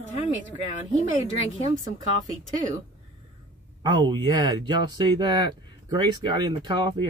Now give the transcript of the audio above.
Tummy's growling. He may drink him some coffee too. Oh yeah, did y'all see that? Grace got in the coffee.